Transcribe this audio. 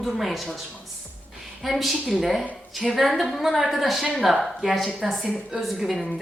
Durmaya çalışmalısın. Yani bir şekilde çevrende bulunan arkadaşların da gerçekten senin özgüveninde.